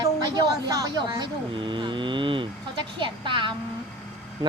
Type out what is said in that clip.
ประโยคเรียงประโยคไม่ถูก อืม เขาจะเขียนตาม